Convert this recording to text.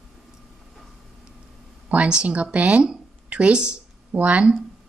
One single bend, twist, 1.